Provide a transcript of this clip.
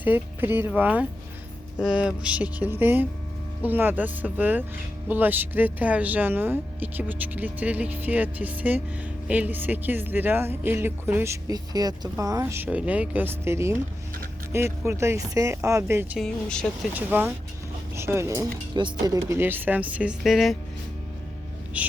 Pril var. Bu şekilde. Bunlar da sıvı bulaşık deterjanı 2,5 litrelik, fiyatı ise 58 lira 50 kuruş bir fiyatı var. Şöyle göstereyim. Evet, burada ise ABC yumuşatıcı var. Şöyle gösterebilirsem sizlere.